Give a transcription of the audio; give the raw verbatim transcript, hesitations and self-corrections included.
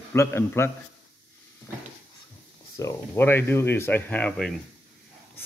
Plug and plug. So what I do is I have a